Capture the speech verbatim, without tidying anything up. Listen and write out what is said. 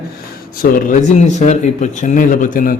So Rajini sir இப்போ சென்னையில் பார்த்தீங்கன்னா.